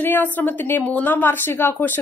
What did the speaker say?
ആശ്രമത്തിന്റെ മൂന്നാം വാർഷികാഘോഷ.